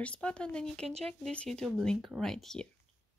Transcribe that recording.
Button, then you can check this YouTube link right here.